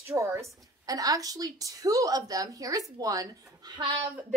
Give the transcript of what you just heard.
Drawers, and actually two of them, here's one, have